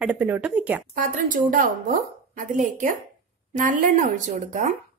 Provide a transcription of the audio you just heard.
അടുപ്പിലോട്ട് വെക്കാം. പാത്രം ചൂടാവുമ്പോൾ അതിലേക്ക് നല്ലെണ്ണ ഒഴിച്ചു കൊടുക്കാം.